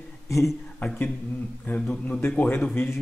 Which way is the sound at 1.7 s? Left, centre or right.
Left.